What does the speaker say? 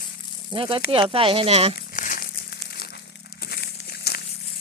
นี่ก๋วยเตี๋ยวใส่ให้นะ